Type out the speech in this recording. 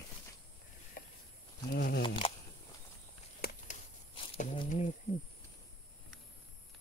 Yang ni pun.